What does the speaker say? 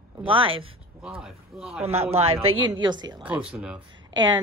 Live. Live. Well, not live, but you'll see it live. Close enough. And